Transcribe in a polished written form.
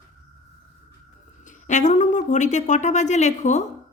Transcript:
11 নম্বর, ঘড়িতে কটা বাজে লেখো।